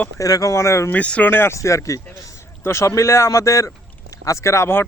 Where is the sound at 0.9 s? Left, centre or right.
Left.